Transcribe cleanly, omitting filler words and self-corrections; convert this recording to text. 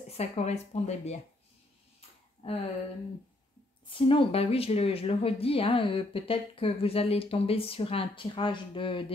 Ça correspondait bien. Sinon, bah oui, je le redis, hein, peut-être que vous allez tomber sur un tirage de